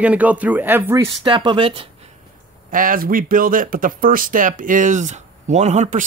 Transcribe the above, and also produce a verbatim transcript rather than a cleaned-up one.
We're gonna go through every step of it as we build it, but the first step is one hundred percent.